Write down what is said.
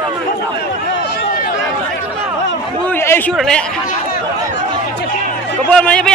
Ui, ai sure le. Ka bol ma ïa.